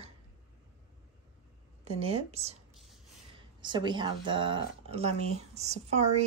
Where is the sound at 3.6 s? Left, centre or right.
Centre.